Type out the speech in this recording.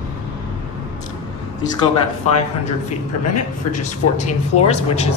These go about 500 feet per minute for just 14 floors, which is